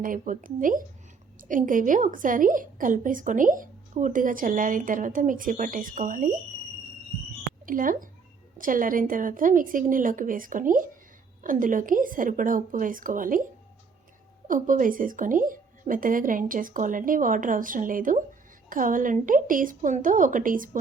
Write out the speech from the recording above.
అయిపోతుంది. ఇంకా ఇవి ఒకసారి కలిపేసుకొని పూర్తిగా చల్లారిన తర్వాత మిక్సీ పట్టేసుకోవాలి. ఇలా చల్లారిన తర్వాత మిక్సీ గిన్నెలోకి వేసుకొని అందులోకి సరిపడా ఉప్పు వేసుకోవాలి. ఉప్పు వేసేసుకొని మెత్తగా గ్రైండ్ చేసుకోవాలండి. వాటర్ అవసరం లేదు. కావాలంటే టీ స్పూన్తో ఒక టీ స్పూన్.